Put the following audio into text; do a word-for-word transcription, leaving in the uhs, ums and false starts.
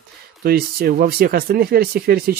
То есть во всех остальных версиях, версии.